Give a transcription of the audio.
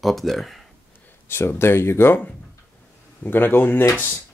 up there. So there you go. I'm gonna go next.